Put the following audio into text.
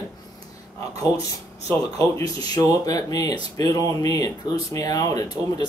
Coach, so the coach used to show up at me and spit on me and curse me out and told me to